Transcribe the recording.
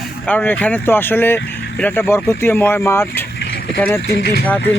কারণ এখানে তো আসলে এটা একটা বরকতীয়ময় মাঠ। এখানে 3 দিন 3.5।